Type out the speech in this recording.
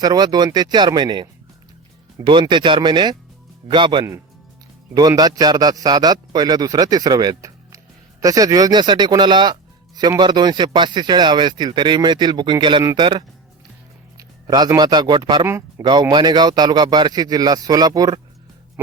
सर्व 2 ते 4 महिने, 2 ते 4 महिने गाभण, दोन दात, चार दात, सहा दात, पहिलं, दुसरं, तिसरं वेत. तसेच योजनेसाठी कोणाला 100, 200, 500 शेळ्या हव्या असतील तरी मिळतील बुकिंग केल्यानंतर. राजमाता गोट फार्म, गाव मानेगाव, तालुका बार्शी, जिल्हा सोलापूर.